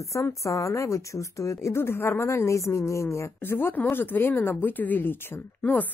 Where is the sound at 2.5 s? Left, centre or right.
Left.